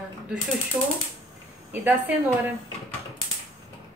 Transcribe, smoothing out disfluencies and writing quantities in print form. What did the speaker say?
Do chuchu e da cenoura.